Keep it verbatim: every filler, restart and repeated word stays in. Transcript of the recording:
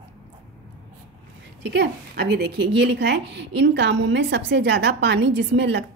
ठीक है, अब ये देखिए, ये लिखा है इन कामों में सबसे ज़्यादा पानी जिसमें लगता।